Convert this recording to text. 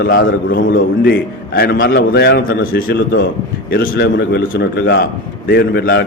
లాజరు గృహంలో ఉండి ఆయన మరల ఉదయాన తన శిష్యులతో యెరూషలేమునకు వెళుతున్నట్లుగా దేవుని బిడ్డలారా.